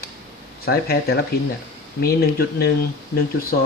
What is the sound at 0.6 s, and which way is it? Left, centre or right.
Speech, left.